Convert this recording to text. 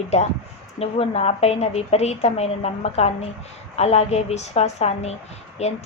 బిడ్డ, నువ్వు నాపైన విపరీతమైన నమ్మకాన్ని అలాగే విశ్వాసాన్ని ఎంత.